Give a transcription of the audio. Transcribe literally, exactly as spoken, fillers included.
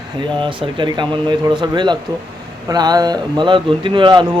या सरकारी कामांमध्ये थोडासा वेळ लागतो, पण आ मला दोन तीन वेळा अनुभव.